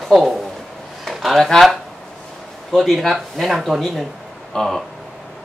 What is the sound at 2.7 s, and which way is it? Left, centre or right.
A woman's voice, centre.